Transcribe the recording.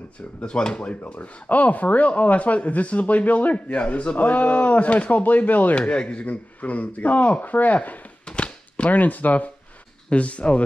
Too. That's why the Bladebuilders. Oh, for real? Oh, that's why this is a blade builder? Yeah, this is a blade builder. Oh, that's why it's called blade builder. Yeah, because you can put them together. Oh, crap. Learning stuff. This, oh, the